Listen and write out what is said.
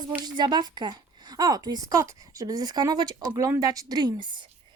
Złożyć zabawkę. O, tu jest kod, żeby zeskanować, oglądać Dreams.